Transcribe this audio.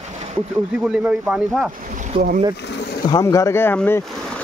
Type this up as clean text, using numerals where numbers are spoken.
उसी कुल्ली में भी पानी था। तो हम घर गए, हमने।